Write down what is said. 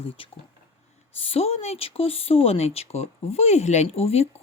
Сонечко, сонечко, виглянь у віконечко.